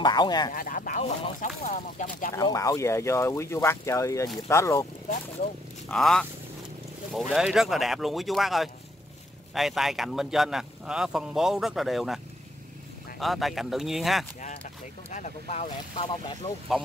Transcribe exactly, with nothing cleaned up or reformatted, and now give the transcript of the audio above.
Bảo nha. Dạ, đảm bảo còn sống một trăm phần trăm luôn. Đảm bảo về cho quý chú bác chơi dịp Tết luôn. Tết này luôn. Đó. Bộ đế rất là đẹp luôn quý chú bác ơi. Đây tay cành bên trên nè, đó, phân bố rất là đều nè. Đó, tay cành tự nhiên ha. Dạ, đặc biệt có cái là con bao đẹp, bao bông đẹp luôn. Bông.